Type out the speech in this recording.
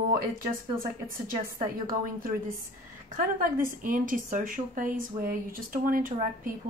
Or it just feels like it suggests that you're going through this kind of like this antisocial phase where you just don't want to interact